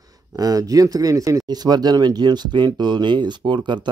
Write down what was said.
GM screen इस version में GM screen तो नहीं सपोर्ट करता।